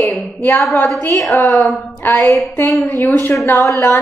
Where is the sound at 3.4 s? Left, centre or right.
Left.